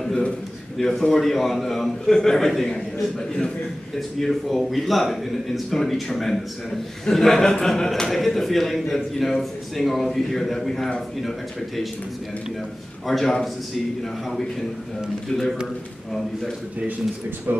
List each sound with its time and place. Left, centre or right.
0.7 s a man's voice: centre
4.2 s a man's voice: centre
13.0 s a man's voice: centre
15.2 s a man's voice: centre
17.5 s speech: right